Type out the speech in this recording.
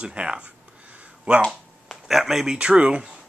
In half. Well, that may be true.